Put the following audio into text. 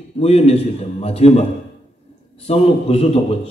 དངོས་ཡོད་གནས་ཚུལ་དང་མ་མཐུན་པ། བསམ་བློ་གུ་དོག་པོ།